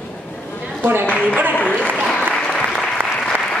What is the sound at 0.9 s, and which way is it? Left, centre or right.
Speech, right.